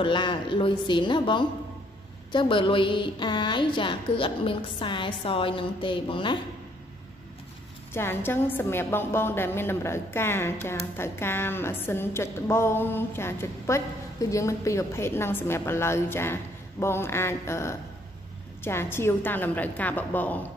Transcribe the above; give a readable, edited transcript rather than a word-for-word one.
ល្លារលុយស៊ីនណាបង។ ចឹងបើលុយអាយចា គឺអត់មានខ្សែសយនឹងទេបងណា។ ចា អញ្ចឹងសម្រាប់បងបងដែលមានតម្រូវការ ចា ត្រូវការម៉ាស៊ីនចុចត្បូង ចា ចុចពេជ្រ គឺយើងមានពីរប្រភេទហ្នឹងសម្រាប់ឥឡូវ ចា បងអាចចាជាវតាមតម្រូវការរបស់បង។